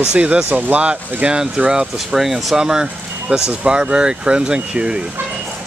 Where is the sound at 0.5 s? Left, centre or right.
Right.